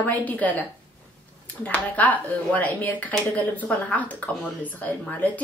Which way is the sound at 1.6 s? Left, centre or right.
Centre.